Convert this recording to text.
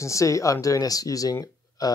You can see I'm doing this using